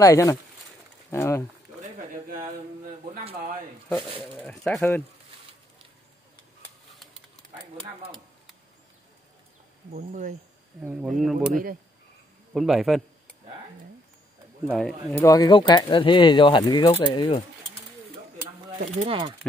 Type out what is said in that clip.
Này xem nào. Chỗ đấy phải được 4 năm rồi. Chắc hơn. Anh 4 năm không? 40. 4 4 47 phân. Đấy. Đo cái gốc cái thế thì do hẳn cái gốc này rồi. Tận dưới này à?